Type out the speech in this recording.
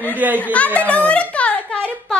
അതിലൊരു കാര്യം.